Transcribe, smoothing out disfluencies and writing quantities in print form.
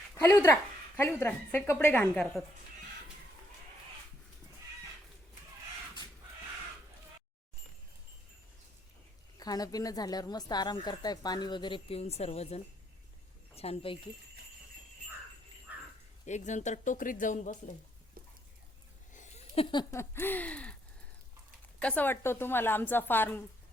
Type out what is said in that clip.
खाली उतरा, खाली उतरा, सगळे कपडे घाण करतात. खाणं पिणं झाल्यावर मस्त आराम करताय, पाणी वगैरे पिऊन सर्वजण छानपैकी. एक जण तर टोकरीत जाऊन बसले. कसं वाटतो तुम्हाला आमचा फार्म?